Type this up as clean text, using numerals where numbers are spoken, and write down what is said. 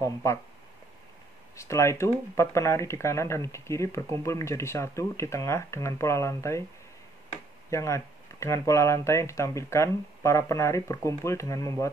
Kompak. Setelah itu, empat penari di kanan dan di kiri berkumpul menjadi satu di tengah dengan pola lantai yang ditampilkan. Para penari berkumpul dengan membawa.